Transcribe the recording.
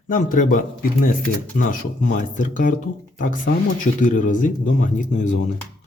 Нам треба піднести нашу майстер-карту так само 4 рази до магнітної зони.